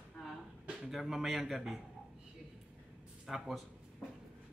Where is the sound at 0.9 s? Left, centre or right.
Centre.